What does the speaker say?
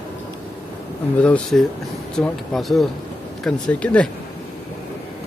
An ve jouse chunga kipa thu kan sei kit e.